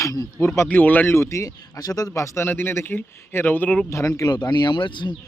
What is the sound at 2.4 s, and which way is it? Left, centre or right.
Speech, left.